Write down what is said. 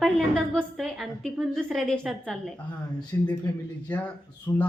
पहिल्यांदाच बसतोय आणि ती पण दुसऱ्या देशात चाललंय. हा, शिंदे फॅमिलीच्या सुना.